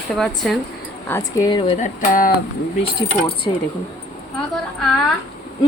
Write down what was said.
দেখতে পাচ্ছেন আজকের ওয়েদারটা বৃষ্টি পড়ছে, দেখুন।